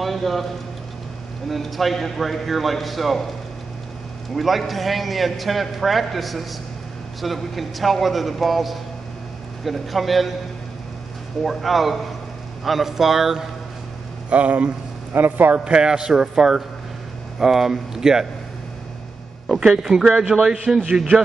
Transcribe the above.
Lined up and then tighten it right here like so. We like to hang the antenna at practices so that we can tell whether the ball's going to come in or out on a far pass or a far get. Okay, congratulations. You just